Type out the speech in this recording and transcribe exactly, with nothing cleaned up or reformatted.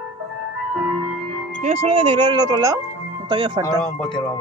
¿Ya es hora de negrar el otro lado? ¿O todavía falta? Ahora vamos a voltear, vamos.